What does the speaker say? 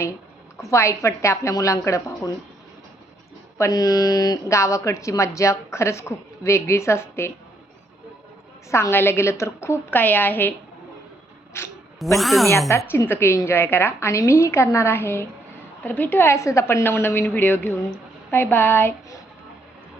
खूप वाईट वाटते आपल्या मुलांकडे पाहून, पण गावाकडची मज्जा खरंच खूप वेगळीच असते. सांगायला गेलं तर खूप काही आहे, पण तुम्ही आता चिंचके एन्जॉय करा आणि मीही करणार आहे. तर भेटूया असंच आपण नवनवीन व्हिडिओ घेऊन. Bye bye.